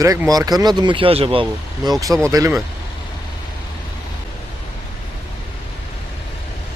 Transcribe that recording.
Direkt markanın adı mı ki acaba bu? Yoksa modeli mi?